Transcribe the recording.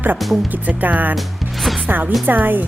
ปรับปรุงกิจการ ศึกษาวิจัย